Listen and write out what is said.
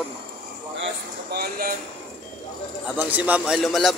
Habang si ma'am ay lumalabas.